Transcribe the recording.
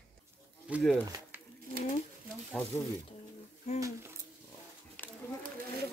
বুঝে।